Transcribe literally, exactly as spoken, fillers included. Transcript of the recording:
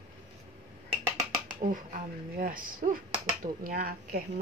Uh, ambias. Uh, kutunya akeh.